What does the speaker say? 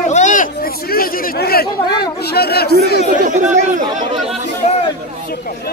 Şerefsiz.